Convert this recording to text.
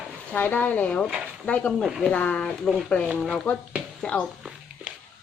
ใช้ได้แล้วได้กำหนดเวลาลงแปลงเราก็จะเอา